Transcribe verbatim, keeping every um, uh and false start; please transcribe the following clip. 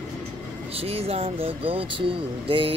She's on the go today.